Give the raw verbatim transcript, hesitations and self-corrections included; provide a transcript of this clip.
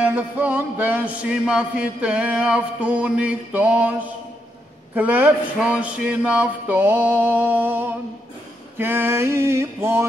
Ελθόντες οι μαθηταί αυτού νυκτός, κλέψωσιν αυτόν και είπω.